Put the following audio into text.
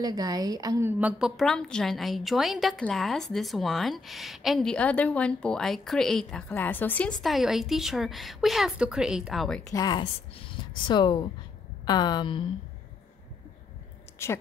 Lagay, ang magpo-prompt dyan ay join the class, this one, and the other one po ay create a class. So, since tayo ay teacher, we have to create our class. So, check.